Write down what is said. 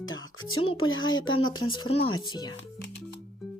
Так, в цьому полягає певна трансформація.